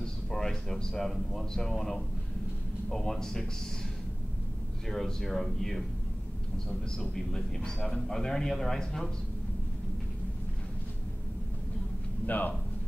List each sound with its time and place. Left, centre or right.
0.0 s a man's voice: centre
4.8 s a man's voice: centre
7.0 s a man's voice: centre
12.3 s speech: left